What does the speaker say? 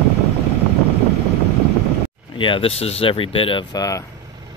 Yeah, this is every bit of